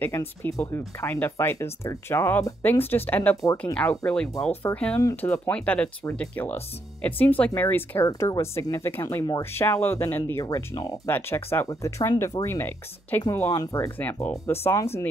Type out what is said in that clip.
against people who kinda fight as their job. Things just end up working out really well for him, to the point that it's ridiculous. It seems like Mary's character was significantly more shallow than in the original. That checks out with the trend of remakes. Take Mulan, for example. The songs in the